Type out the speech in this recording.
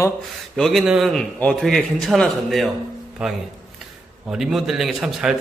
여기는 되게 괜찮아졌네요. 방이. 리모델링이 참 잘.